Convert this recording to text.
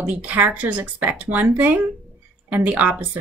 The characters expect one thing and the opposite.